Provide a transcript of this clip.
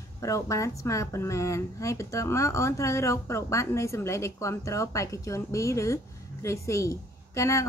ប្រូបាតស្មើប៉ុន្មានហើយបន្ទាប់មកអូនត្រូវរកប្រូបាតនៃសម្លេងដែលគាំទ្របេក្ខជន B ឬ C។ កាលណា